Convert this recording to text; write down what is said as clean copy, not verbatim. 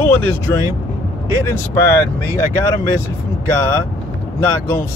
Doing this dream, it inspired me. I got a message from God. Not gonna